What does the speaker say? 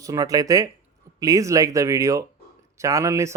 చూస్తున్నట్లయితే please like the video, ఛానల్ని.